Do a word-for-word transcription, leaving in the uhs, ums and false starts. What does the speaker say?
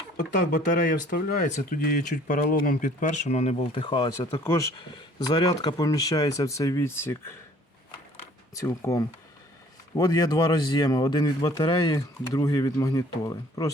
Отак батарея вставляється, тоді її чуть поролоном підпер, щоб вона не болтихалася. Також зарядка поміщається в цей відсік цілком. От є два роз'єми, один від батареї, другий від магнітоли. Просто.